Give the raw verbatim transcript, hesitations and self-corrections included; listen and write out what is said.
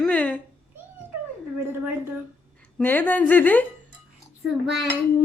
Mi? Neye benzedi? Soğan.